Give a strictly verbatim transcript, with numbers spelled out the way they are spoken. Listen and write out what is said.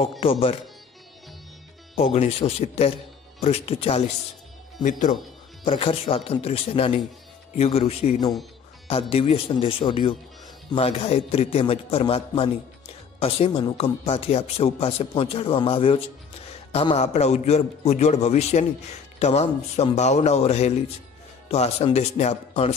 October ઓગણીસો સિત્તેર, પૃષ્ઠ ચાલીસ. મિત્રો, પ્રખર સ્વાતંત્ર્ય સેનાની યુગ ઋષિનો આ દિવ્ય સંદેશ ઓડિયો મા ગાયત્રી તેમજ પરમાત્માની અસીમ અનુકંપાથી આપ સૌ પાસે પહોંચાડવામાં આવ્યો છે. આમાં આપણા ઉજ્જવળ ઉજ્જવળ ભવિષ્યની તમામ સંભાવનાઓ રહેલી છે. તો આ સંદેશને આપ અણ